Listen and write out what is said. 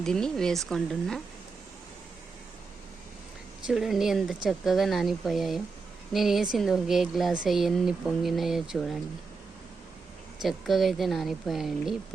దీన్ని వేసుకుంటున్నా. చూడండి ఎంత చక్కగా నానిపోయాయో. నేను వేసింది ఒకే గ్లాస్, ఎన్ని పొంగినాయో చూడండి. చక్కగా అయితే నానిపోయాయండి.